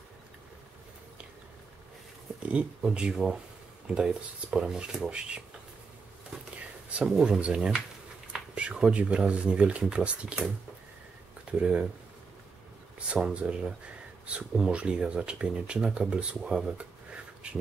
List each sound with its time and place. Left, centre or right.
2.4 s speech: centre
6.9 s speech: centre
11.6 s speech: centre
13.1 s speech: centre